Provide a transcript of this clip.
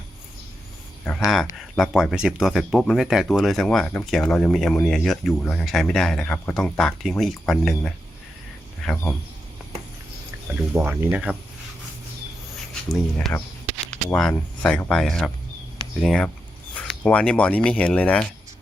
แต่ถ้าเราปล่อยไป10ตัวเสร็จปุ๊บมันไม่แตกตัวเลยแสดงว่าน้ำเขียวเรายังมีแอมโมเนียเยอะอยู่เนาะยังใช้ไม่ได้นะครับ ก็ต้องตากทิ้งไว้อีกวันหนึ่งนะครับผม มาดูบ่อนี้นะครับ นี่นะครับเมื่อวานใส่เข้าไปนะครับเป็นยังไงครับ เมื่อวานนี้บ่อนี้ไม่เห็นเลยนะ